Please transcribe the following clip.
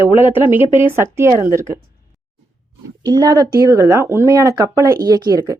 உலகத்தில் மிகப்பெரிய சக்தியாக இருந்திருக்கு. இல்லாத தீவுகள் தான் உண்மையான கப்பலை இயக்கியிருக்கு.